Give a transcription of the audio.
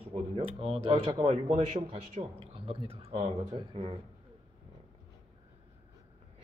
거든요. 네. 아, 잠깐만, 이번에 시험 가시죠? 안 갑니다. 아, 안 가세요? 음.